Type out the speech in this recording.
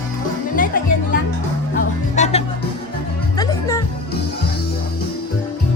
Nanay, tagyan lang. Oh. Dali na.